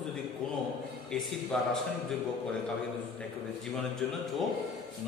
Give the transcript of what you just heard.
যদি কোনো অ্যাসিড বা রাসায়নিক দ্রব্য করে তাহলে কিন্তু একেবারে জীবনের জন্য চোখ।